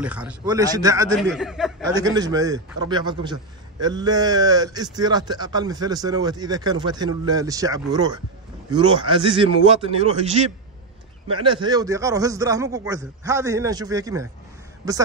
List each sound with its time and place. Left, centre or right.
0.0 s a man's voice: centre